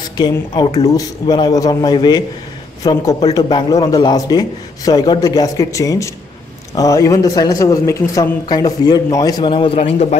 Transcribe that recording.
Came out loose when I was on my way from Koppal to Bangalore on the last day, so I got the gasket changed. Even the silencer was making some kind of weird noise when I was running the bike.